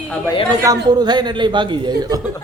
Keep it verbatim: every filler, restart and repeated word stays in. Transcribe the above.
હા ભાઈ, એનું કામ પૂરું થાય ને એટલે એ ભાગી જાય.